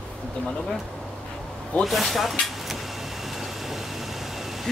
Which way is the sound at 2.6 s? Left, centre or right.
Centre.